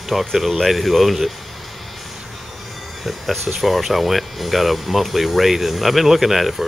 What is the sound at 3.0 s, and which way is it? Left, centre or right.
Speech, centre.